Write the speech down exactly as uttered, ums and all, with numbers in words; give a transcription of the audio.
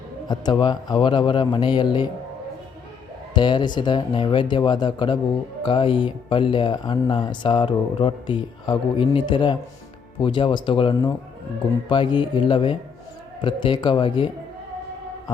ಅಥವಾ ಅವರವರ ಮನೆಯಲ್ಲಿ ತಯಾರಿಸಿದ ನೈವೇದ್ಯವಾದ ಕಡುಬು, ಕಾಯಿ ಪಲ್ಯ, ಅನ್ನ, ಸಾರು, ರೊಟ್ಟಿ ಹಾಗೂ ಇನ್ನಿತರ ಪೂಜಾ ವಸ್ತುಗಳನ್ನು ಗುಂಪಾಗಿ ಇಲ್ಲವೇ ಪ್ರತ್ಯೇಕವಾಗಿ.